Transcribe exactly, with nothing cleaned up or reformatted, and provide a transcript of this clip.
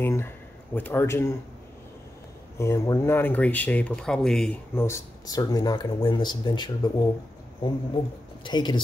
With Arjun, and we're not in great shape. We're probably most certainly not gonna win this adventure, but we'll, we'll, we'll take it as